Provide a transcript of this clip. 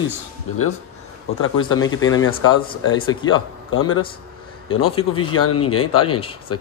Isso, beleza? Outra coisa também que tem nas minhas casas é isso aqui, ó, câmeras. Eu não fico vigiando ninguém, tá, gente? Isso aqui.